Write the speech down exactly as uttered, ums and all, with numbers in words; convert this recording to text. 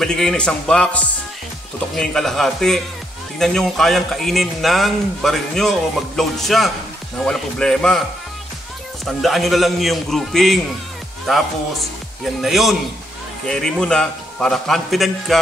Bili kayo ng isang box, tutok nyo yung kalahati. Tingnan nyo kung kayang kainin ng baril nyo o mag-load siya na walang problema. Tapos tandaan nyo na lang yung grouping. Tapos, yan na yun. Carry mo na para confident ka.